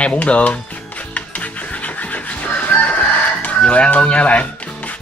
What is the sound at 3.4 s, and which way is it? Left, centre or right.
Speech, left.